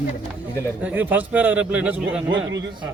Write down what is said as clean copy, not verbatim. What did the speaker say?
இதில் இருக்கு. இது ஃபர்ஸ்ட் பேராகிராஃப்ல என்ன சொல்றாங்கன்னா Go through this.